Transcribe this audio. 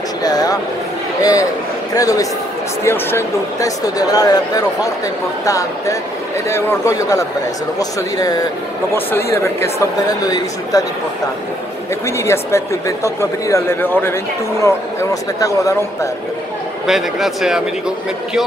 Cilea, e credo che stia uscendo un testo teatrale davvero forte e importante ed è un orgoglio calabrese, lo posso dire perché sto vedendo dei risultati importanti. E quindi vi aspetto il 28 aprile alle ore 21, è uno spettacolo da non perdere. Bene, grazie a Americo Merchiori.